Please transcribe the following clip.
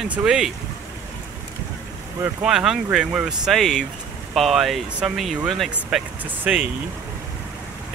To eat. We were quite hungry and we were saved by something you wouldn't expect to see.